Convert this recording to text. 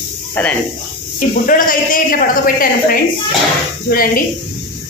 పదండి. ఈ బుడ్డోళ్ళకైతే ఇట్లా పడుకోబెట్టాను ఫ్రెండ్స్, చూడండి.